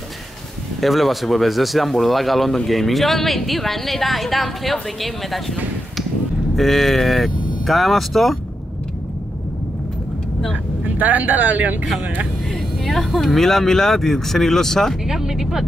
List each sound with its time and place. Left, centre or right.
0.7 s speech: centre
11.0 s speech: right
12.8 s speech: centre
15.0 s speech: centre